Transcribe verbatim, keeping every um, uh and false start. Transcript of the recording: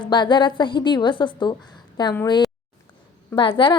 बाजाराचाही दिवस असतो, त्यामुळे बाजारात.